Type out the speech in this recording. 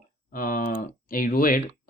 এই রোয়ের।